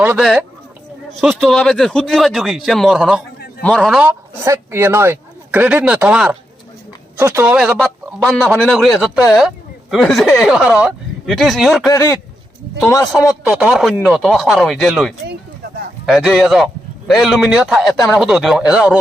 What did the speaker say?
Olode susto bhabe je hudi pajjogi, se mor hono sek iye noi, credit noi tomar. Susto bhabe ejo bhat na pani na guri ejotte, tumi je ei paro, it is your credit. Tomar somotto, tomar punyo, tomar paromi je loi. Je ejo. Ei Lumini ette mane hudu dibo, ejo.